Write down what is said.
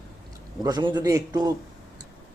ওটার সঙ্গে যদি একটু।